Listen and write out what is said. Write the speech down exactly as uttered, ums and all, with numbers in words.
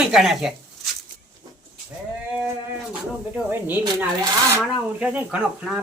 ગણે છે. હવે માનો બેટો હવે નહીં મેના આવે. આ માણા ઊંચો છે ને ઘણો ખણા.